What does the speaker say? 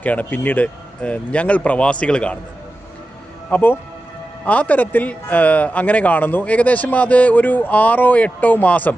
ഒക്കെയാണ് പിന്നീട് ഞങ്ങൾ പ്രവാസികൾ കാണുന്നത്. അപ്പോൾ ആ തരത്തിൽ അങ്ങനെ കാണുന്നു. ഏകദേശം അത് ഒരു 6-ഓ 8-ഓ മാസം.